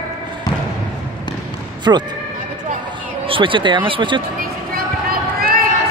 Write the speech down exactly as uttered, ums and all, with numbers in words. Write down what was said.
Fruit. Switch it there, Emma, switch it.